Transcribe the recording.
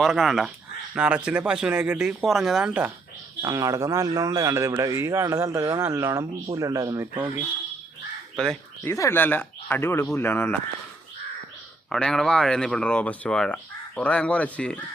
ഉറക്കണണ്ട നിറച്ചിന്റെ പശുവിനെ കെട്ടി കുറഞ്ഞതാണ് കേട്ടോ. അങ്ങോട്ടൊക്കെ നല്ലോണം കണ്ടത്. ഇവിടെ ഈ കാണുന്ന സ്ഥലത്തൊക്കെ നല്ലോണം പുല്ലുണ്ടായിരുന്നു. ഇപ്പോൾ നോക്കി, ഇപ്പം അതെ ഈ സൈഡിലല്ല അടിപൊളി പുല്ലാണ് കണ്ട. അവിടെ ഞങ്ങളുടെ വാഴ നിൽപ്പുണ്ട്, റോബസ്റ്റ് വാഴ. കുറേ ഞാൻ കുറച്ച്.